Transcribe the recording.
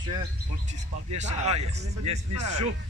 Bo ci spadł jeszcze, a jest mistrzu.